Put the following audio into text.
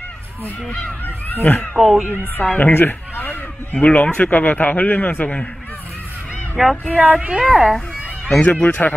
Maybe go inside. 영재 물 넘칠까봐 다 흘리면서 그냥. 여기 여기. 영재 물 잘.